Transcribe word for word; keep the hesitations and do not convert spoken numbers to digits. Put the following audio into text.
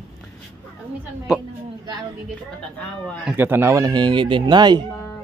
Ang minsan may nang gaano din dito Catanauan. Ang Catanauan nanghingi din. Nay!